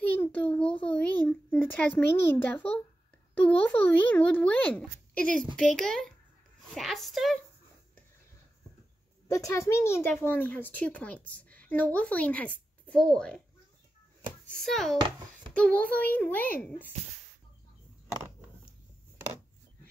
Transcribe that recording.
Between the Wolverine and the Tasmanian Devil, the Wolverine would win. It is bigger, faster. The Tasmanian Devil only has 2 points, and the Wolverine has 4. So, the Wolverine wins.